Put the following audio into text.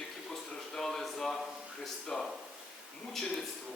Які постраждали за Христа. Мучеництво.